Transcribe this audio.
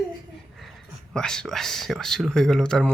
বাস বাস, এবার শুরু হয়ে গেল তার।